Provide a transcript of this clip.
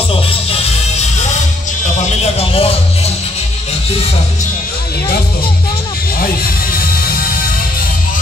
La familia Gamboa, el Tisa, el Gasto. Ay.